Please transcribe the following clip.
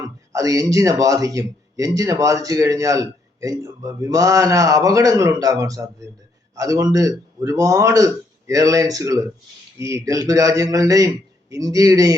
അത് എഞ്ചിനെ ബാധിക്കും. എഞ്ചിനെ ബാധിച്ചു കഴിഞ്ഞാൽ വിമാന അപകടങ്ങളുണ്ടാകാൻ സാധ്യതയുണ്ട്. അതുകൊണ്ട് ഒരുപാട് എയർലൈൻസുകൾ ഈ ഗൾഫ് രാജ്യങ്ങളുടെയും ഇന്ത്യയുടെയും.